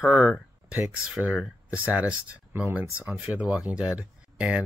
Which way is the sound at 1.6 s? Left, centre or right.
Centre.